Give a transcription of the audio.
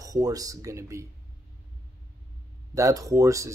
Horse gonna be? That horse is